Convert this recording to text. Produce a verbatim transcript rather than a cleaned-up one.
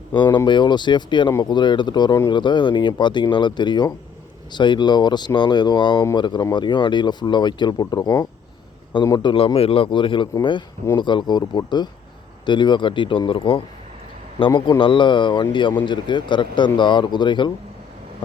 நம்ம எவ்வளோ சேஃப்டியாக நம்ம குதிரை எடுத்துகிட்டு வரோங்கிறத இதை நீங்கள் பார்த்தீங்கனாலே தெரியும். சைடில் உரசினாலும் எதுவும் ஆகாமல் இருக்கிற மாதிரியும் அடியில் ஃபுல்லாக வைக்கல் போட்டிருக்கோம். அது மட்டும் இல்லாமல் எல்லா குதிரைகளுக்குமே மூணு கால் கவுரு போட்டு தெளிவாக கட்டிட்டு வந்திருக்கோம். நமக்கும் நல்ல வண்டி அமைஞ்சிருக்கு. கரெக்டாக இந்த ஆறு குதிரைகள்.